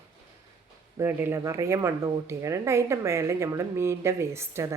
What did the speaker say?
ഇത് കണ്ടില്ല, നിറയെ മണ്ണ് കൂട്ടിയിട്ടുണ്ട്. അതിന്റെ മേലെ നമ്മൾ മീനിന്റെ വേസ്റ്റ്.